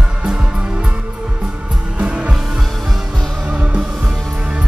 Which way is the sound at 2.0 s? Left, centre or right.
Right.